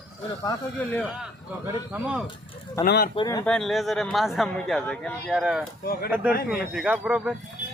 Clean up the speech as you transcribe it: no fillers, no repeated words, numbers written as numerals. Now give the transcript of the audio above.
પાછો ગયો લેવા તો ઘડીક ખમાવ. અને અમારે પ્રવીણભાઈ લેઝરે માઝા મૂક્યા છે, કેમ કે યાર અધરતું નથી કા, બરોબર.